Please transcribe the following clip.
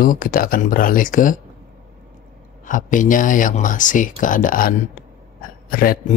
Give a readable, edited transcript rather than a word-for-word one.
Kita akan beralih ke HP-nya yang masih keadaan Redmi.